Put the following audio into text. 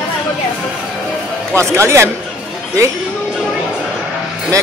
Wow, sekali I. Eh?